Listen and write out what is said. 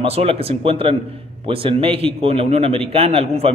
Amázola que se encuentran pues en México, en la Unión Americana, algún familiar.